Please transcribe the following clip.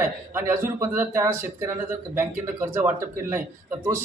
आहे आणि अजूनपर्यंत जर त्या शेतकऱ्यांना जर बँकेनं कर्ज वाटप केलं नाही तर तो.